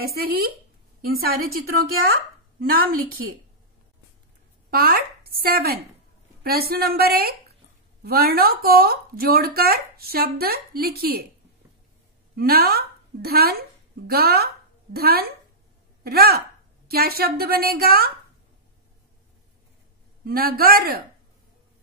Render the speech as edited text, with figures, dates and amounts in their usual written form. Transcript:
ऐसे ही इन सारे चित्रों के आप नाम लिखिए। पार्ट 7, प्रश्न नंबर 1, वर्णों को जोड़कर शब्द लिखिए। न धन ग धन र, क्या शब्द बनेगा? नगर।